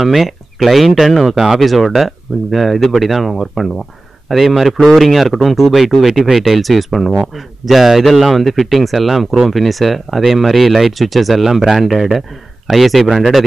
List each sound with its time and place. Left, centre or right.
0.0 s speech: centre
1.3 s speech: centre
1.6 s speech: centre